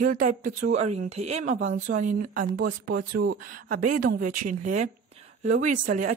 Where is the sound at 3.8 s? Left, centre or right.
Right.